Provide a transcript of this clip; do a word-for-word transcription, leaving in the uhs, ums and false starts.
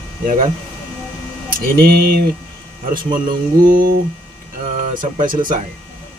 Ya kan? Ini harus menunggu uh, sampai selesai.